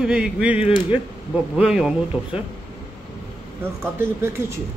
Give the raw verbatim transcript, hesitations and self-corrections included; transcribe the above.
왜, 왜 이래 이게? 뭐 모양이 아무것도 없어요? 내가 껍데기 벗겼지.